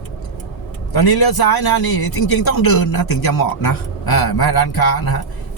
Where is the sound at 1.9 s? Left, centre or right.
Left.